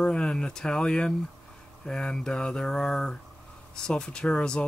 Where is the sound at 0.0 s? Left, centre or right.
Centre.